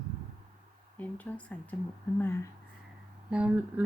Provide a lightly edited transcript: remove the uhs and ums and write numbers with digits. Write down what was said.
เน้นช่วงสันจมูกขึ้นมา แล้ว